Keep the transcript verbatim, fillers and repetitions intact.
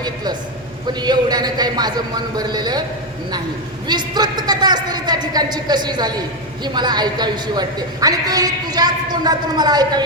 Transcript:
सांगितलंस, पण एवढ्यानं काही माझं मन भरलेलं नाही. विस्तृत कथा असलेली त्या ठिकाणची कशी झाली ही मला ऐकावीशी वाटते आणि तेही तुझ्याच तोंडातून मला ऐकावी.